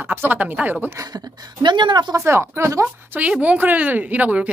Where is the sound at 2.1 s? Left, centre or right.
Right.